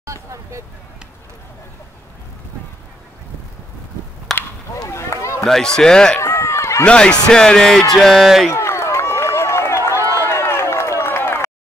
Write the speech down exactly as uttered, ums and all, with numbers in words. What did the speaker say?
Nice hit. Nice hit, A J.